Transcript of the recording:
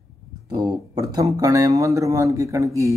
तो प्रथम कण M1 द्रव्यमान के कण की।